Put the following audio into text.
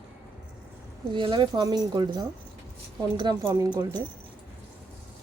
இது எல்லாமே farming gold தான். 1 gram forming gold.